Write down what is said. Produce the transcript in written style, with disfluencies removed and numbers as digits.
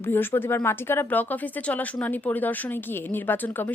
বৃহস্পতিবার মাটিগাড়া ব্লক অফিসে চলা শুনানি পরিদর্শনে গিয়ে নির্বাচন।